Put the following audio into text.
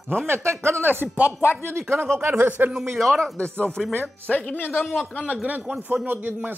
Vamos meter cana nesse pobre, 4 dias de cana que eu quero ver se ele não melhora desse sofrimento. Sei que me dando uma cana grande quando foi no outro dia de manhã.